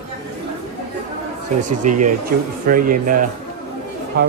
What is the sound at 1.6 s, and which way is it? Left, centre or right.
Speech, right.